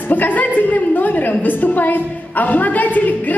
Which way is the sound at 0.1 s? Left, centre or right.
Left.